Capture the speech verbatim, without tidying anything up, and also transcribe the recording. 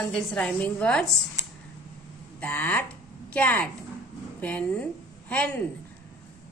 These rhyming words: bat, cat, pen, hen.